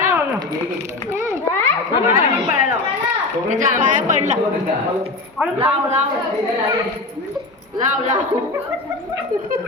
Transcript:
पाया पडला. लाव लाव लाव लाव.